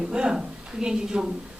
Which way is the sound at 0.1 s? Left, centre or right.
Right.